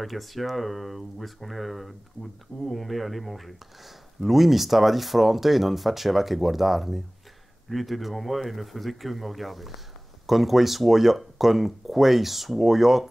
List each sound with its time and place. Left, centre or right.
0.0 s speech: centre